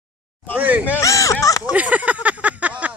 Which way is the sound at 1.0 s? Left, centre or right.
Left.